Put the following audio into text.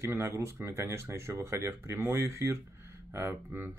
Такими нагрузками, конечно, еще выходя в прямой эфир,